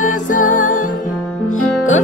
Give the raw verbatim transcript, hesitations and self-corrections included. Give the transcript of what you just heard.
Con.